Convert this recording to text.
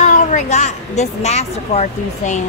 I already got this MasterCard through Sam's.